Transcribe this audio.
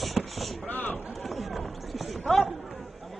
Bravo! Stop!